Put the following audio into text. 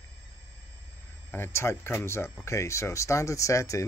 And a type comes up. Okay, so standard setting.